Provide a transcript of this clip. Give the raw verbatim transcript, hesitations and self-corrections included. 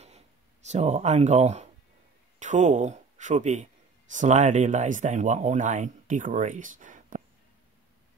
So angle two should be slightly less than one hundred nine degrees.